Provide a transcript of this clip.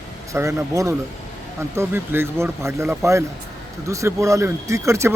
सगळ्यांना बोलवलं आणि तो मी फ्लेक्स बोर्ड फाडलेला पाहिला, तर दुसरे पोरं आले म्हणे, तिकडचे.